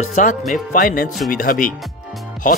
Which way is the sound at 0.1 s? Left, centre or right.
Left.